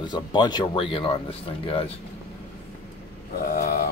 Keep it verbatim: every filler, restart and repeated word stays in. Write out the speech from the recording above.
There's a bunch of rigging on this thing, guys. Uh,